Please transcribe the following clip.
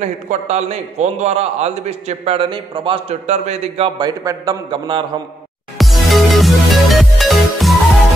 Hit కొట్టాలని phone ద్వారా all the best చెప్పాడని ప్రభాస్ ట్విట్టర్ వేదికగా బయటపెట్టడం గమనార్హం.